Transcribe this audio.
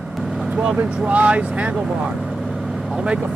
A 12-inch rise handlebar. I'll make a